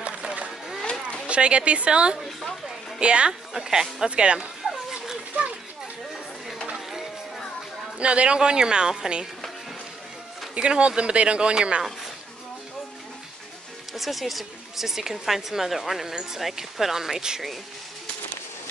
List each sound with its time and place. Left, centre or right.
0.5 s a sound: centre
1.2 s speech: right
3.5 s speech: centre
4.1 s speech: right
8.0 s speech: right
10.5 s speech: right
13.9 s speech: centre